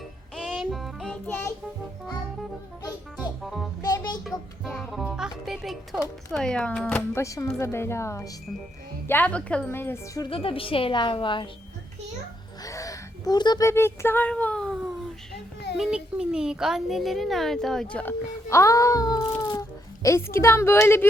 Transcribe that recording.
Şey, bebek kopya. Ah, bebek toplayan. Başımıza bela açtın. Gel bakalım Elis. Şurada da bir şeyler var. Bakayım. Burada bebekler var. Minik minik. Anneleri nerede acaba? Aa, eskiden böyle bir